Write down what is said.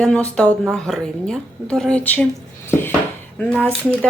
91 гривня, до речі. На сніданок.